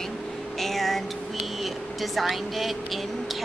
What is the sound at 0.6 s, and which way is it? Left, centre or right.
A woman's voice, centre.